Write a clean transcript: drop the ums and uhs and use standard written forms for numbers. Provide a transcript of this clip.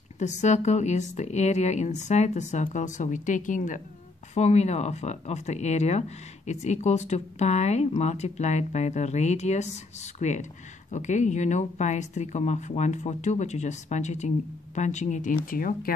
The circle is the area inside the circle, so we're taking the formula of the area. It's equals to pi multiplied by the radius squared. Okay, you know pi is 3,142, but you're just punching it into your